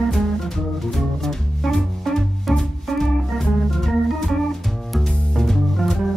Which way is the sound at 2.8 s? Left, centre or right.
Centre.